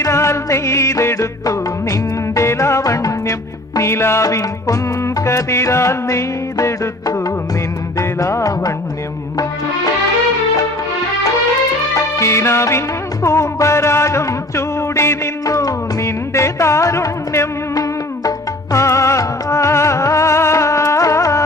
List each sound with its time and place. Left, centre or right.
0.0 s music: left
3.8 s music: left
11.9 s music: left